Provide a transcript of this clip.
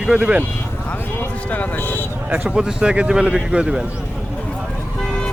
করে দিবেন? আমি 25 টাকা চাইছি। 125 টাকা কেজি বেলে বিক্রি করে দিবেন।